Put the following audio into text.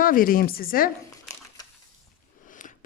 Vereyim size.